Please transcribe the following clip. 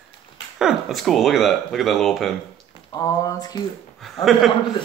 Huh, that's cool. Look at that. Look at that little pin. Oh, that's cute. I'm gonna put this.